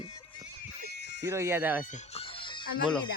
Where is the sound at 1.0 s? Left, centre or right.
Left.